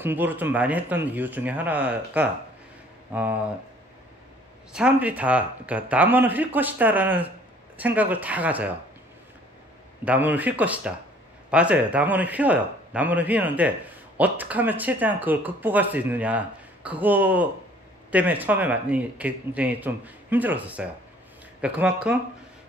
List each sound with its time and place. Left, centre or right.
0.0 s a man's voice: centre
4.7 s a man's voice: centre
10.0 s a man's voice: centre